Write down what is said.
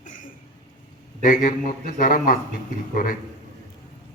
ডেগের মধ্যে যারা মাছ বিক্রি করে।